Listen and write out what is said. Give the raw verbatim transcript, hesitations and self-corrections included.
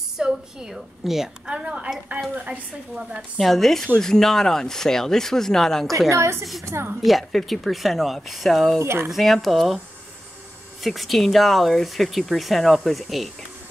So cute. Yeah. I don't know. I, I, I just like love that. So Now this was not on sale. This was not on clearance. But no, it was fifty percent off. Yeah, fifty percent off. So, yeah. For example, sixteen dollars, fifty percent off was eight dollars.